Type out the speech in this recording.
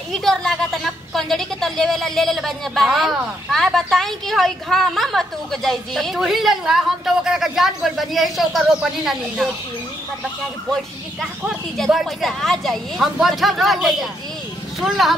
ई डर लागत ना कंजड़ी के त लेवेला ले ले बन बहन। हाँ। बताई कि हई घामा मत उग जाई जी। तो तू ही ललुआ, हम तो ओकरा के जान गोल बनी, यही से ओकर रोपनी ना ली ना। देखी बात बच्चा आज बैठ के का करती जाई, पैसा आ जाई। हम बैठल रह जाई। जी। सुन ल।